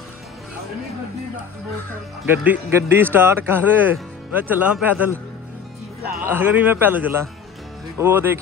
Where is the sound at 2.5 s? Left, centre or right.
Centre.